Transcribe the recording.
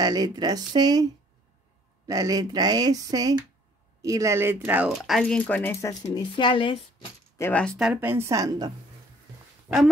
La letra C, la letra S y la letra O. Alguien con esas iniciales te va a estar pensando. Vamos.